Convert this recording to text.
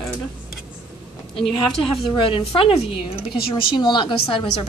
And you have to have the road in front of you because your machine will not go sideways or